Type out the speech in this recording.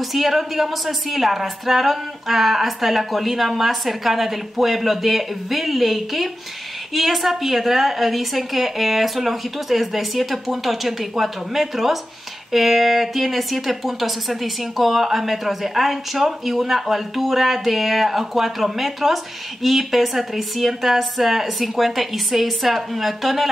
Pusieron, digamos así, la arrastraron hasta la colina más cercana del pueblo de Vileiki. Y esa piedra dicen que su longitud es de 7.84 metros, tiene 7.65 metros de ancho y una altura de 4 metros y pesa 356 toneladas.